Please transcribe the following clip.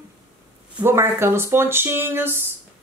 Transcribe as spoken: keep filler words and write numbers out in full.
Vou marcando os pontinhos.